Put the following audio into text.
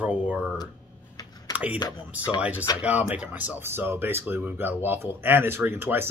For 8 of them. So I just like, I'll make it myself. So basically we've got a waffle and it's freaking twice.